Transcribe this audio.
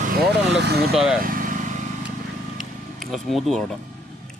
പൊറോട്ട നല്ല സ്മൂത്താണ്, നല്ല സ്മൂത്ത് പൊറോട്ട.